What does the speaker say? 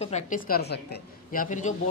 पे प्रैक्टिस कर सकते हैं, या फिर जो।